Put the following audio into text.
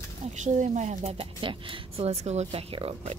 Actually, they might have that back there. So let's go look back here real quick.